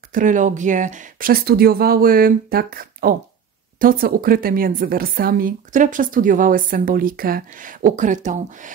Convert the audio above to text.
trylogię, przestudiowały tak, o, to co ukryte między wersami, które przestudiowały symbolikę ukrytą.